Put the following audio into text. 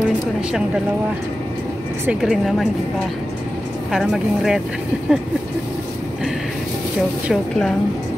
Gawin ko na siyang dalawa. Kasi green naman, di ba? Para maging red. Joke, joke lang.